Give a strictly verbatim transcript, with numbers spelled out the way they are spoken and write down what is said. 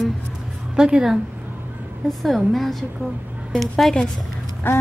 Look at them. It's so magical. Bye, guys.